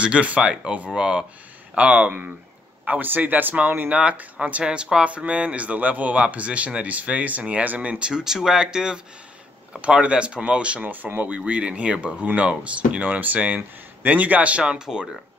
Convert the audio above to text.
A good fight overall. I would say that's my only knock on Terence Crawford, man, is the level of opposition that he's faced, and he hasn't been too active. A part of that's promotional from what we read in here, but who knows? You know what I'm saying? Then you got Shawn Porter.